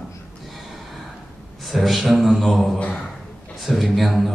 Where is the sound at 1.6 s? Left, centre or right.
Centre.